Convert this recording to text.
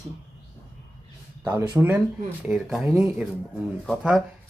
তাহলে শুনলেন এর কাহিনী, এর কথা।